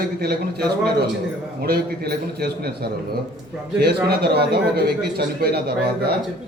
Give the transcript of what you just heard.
వ్యక్తి తెలియకుండా చేసుకునేరు వాళ్ళు. మూడో వ్యక్తి తెలియకుండా చేసుకునేరు సార్ వాళ్ళు. చేసుకున్న తర్వాత ఒక వ్యక్తి చనిపోయిన తర్వాత. చెప్పి.